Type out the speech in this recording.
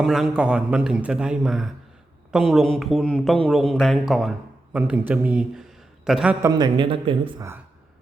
ำลังก่อนมันถึงจะได้มา ต้องลงทุนต้องลงแรงก่อน มันถึงจะมี แต่ถ้าตำแหน่งเนี้ยนักเรียนนักศึกษา